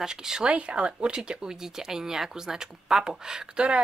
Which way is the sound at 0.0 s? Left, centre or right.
Centre.